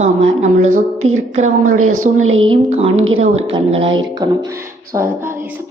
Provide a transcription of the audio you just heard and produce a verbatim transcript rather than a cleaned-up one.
நம்மளை சுற்றி இருக்கிறவங்களுடைய சூழ்நிலையையும் காண்கிற ஒரு கண்களாக இருக்கணும். ஸோ அதுக்காக.